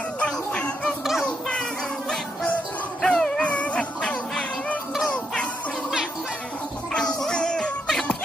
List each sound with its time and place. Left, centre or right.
0.2 s music: centre
3.0 s dog: centre
5.1 s music: centre
6.9 s music: centre